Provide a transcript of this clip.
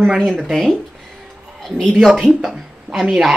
Money in the Bank, maybe I'll paint them. I mean,